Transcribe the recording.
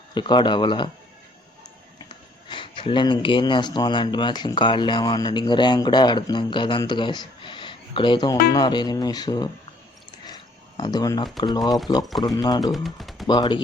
Record అవ్వాలా. సర్లే ఇంకేం చేస్తాం, అలాంటి మ్యాచ్లు ఇంకా ఆడలేము అన్నాడు. ఇంకా ర్యాంక్ కూడా ఆడుతున్నాం ఇంకా అదంతా గైస్. ఇక్కడైతే ఉన్నారు ఎనిమీస్. అదిగోండి అక్కడ లోపల ఒక్కడున్నాడు బాడీకి.